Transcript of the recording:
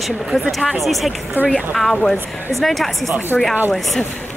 Because the taxis take 3 hours. There's no taxis for 3 hours. So.